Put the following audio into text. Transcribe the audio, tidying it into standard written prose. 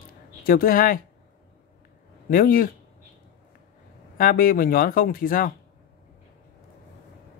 Trường hợp thứ hai, nếu như AB mà nhỏ hơn 0 thì sao?